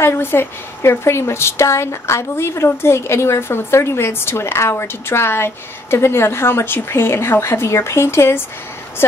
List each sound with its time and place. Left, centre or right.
0.0 s a woman's voice: left